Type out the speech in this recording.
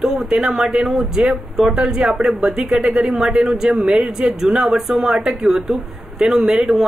તો તેના માટેનું જે ટોટલ જે આપણે બધી કેટેગરી માટેનું જે મેરિટ જે જૂના વર્ષોમાં અટક્યું હતું તેનું મેરિટ હું